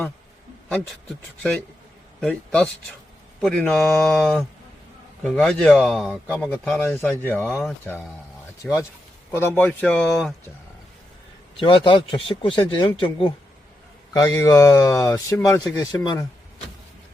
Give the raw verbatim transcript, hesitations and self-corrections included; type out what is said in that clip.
한 촉, 두 촉, 세, 네, 다섯 촉. 뿌리는 건강하지요. 까만 거 타나 현상이지요. 자, 지화자. 꽃 한번 보십시오. 자, 지화 다섯 촉 십구 센티미터 영 점 구. 가격은 십만 원씩 십만 원.